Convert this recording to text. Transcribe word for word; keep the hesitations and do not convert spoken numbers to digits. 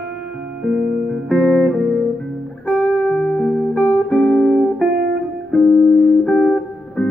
(no speech)